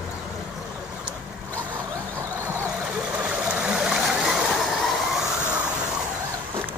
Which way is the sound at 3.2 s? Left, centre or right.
Centre.